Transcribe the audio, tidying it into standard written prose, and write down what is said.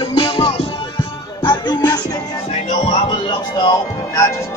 Memo. I do not stay. Ain't no envelopes to open, I just.